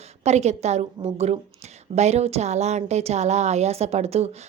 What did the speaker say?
పరిగెత్తారు ముగ్గురు. భైరవ్ చాలా అంటే చాలా ఆయాసపడుతూ.